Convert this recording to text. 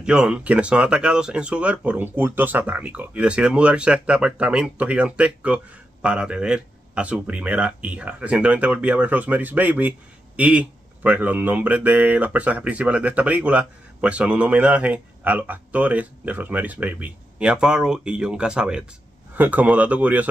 John, quienes son atacados en su hogar por un culto satánico y deciden mudarse a este apartamento gigantesco para tener a su primera hija. Recientemente volví a ver Rosemary's Baby y pues los nombres de los personajes principales de esta película pues son un homenaje a los actores de Rosemary's Baby, Mia Farrow y John Cassavetes. Como dato curioso,